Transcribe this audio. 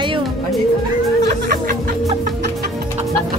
Tayo. Andito.